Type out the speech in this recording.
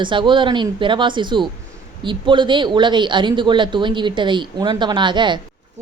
சகோதரனின் பிறவாச் சிசு இப்பொழுதே உலகை அறிந்து கொள்ளத் துவங்கிவிட்டதை உணர்ந்தவனாக.